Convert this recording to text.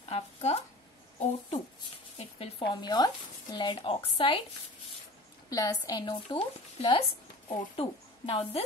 आपका O2. It will form your lead oxide plus NO2 plus O2. Now this